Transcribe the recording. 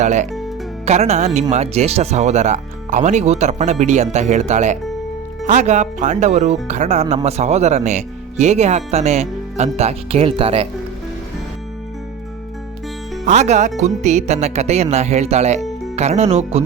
ಕರ್ಣ ನಿಮ್ಮ ಜ್ಯೇಷ್ಠ ಸಹೋದರ, ಅವನಿಗೂ ತರ್ಪಣ ಬಿಡಿ ಅಂತ ಹೇಳ್ತಾಳೆ. ಆಗ ಪಾಂಡವರು ಕರ್ಣ ನಮ್ಮ ಸಹೋದರನೇ, ಹೇಗೆ ಹಾಕ್ತಾನೆ ಅಂತ ಕೇಳ್ತಾರೆ. ಆಗ ಕುಂತಿ ತನ್ನ ಕಥೆಯನ್ನ ಹೇಳ್ತಾಳೆ. ಕರ್ಣನು.